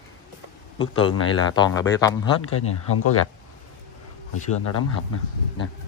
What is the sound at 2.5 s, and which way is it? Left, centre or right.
Speech, left.